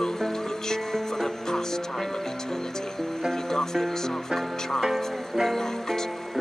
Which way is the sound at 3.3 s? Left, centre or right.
Centre.